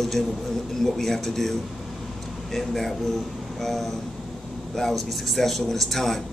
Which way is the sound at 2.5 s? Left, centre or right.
Centre.